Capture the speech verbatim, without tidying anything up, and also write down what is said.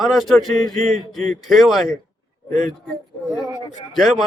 महाराष्ट्राची जी जी ठेव आहे, ते जय.